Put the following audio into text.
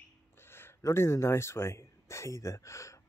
Not in a nice way either.